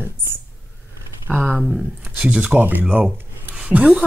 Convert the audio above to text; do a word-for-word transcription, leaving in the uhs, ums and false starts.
Um, She just called me low. You.